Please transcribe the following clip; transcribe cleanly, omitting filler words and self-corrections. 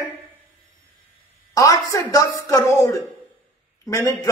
8 से 10 करोड़ मैंने।